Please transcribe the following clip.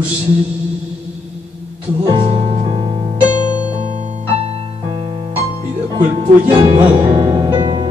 Puse todo, vida, cuerpo y alma.